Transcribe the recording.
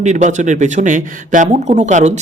নির্বাচনের পেছনে তেমন কোনো কারণ।